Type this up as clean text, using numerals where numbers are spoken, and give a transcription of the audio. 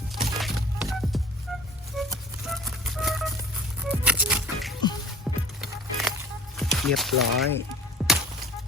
เรียบร้อย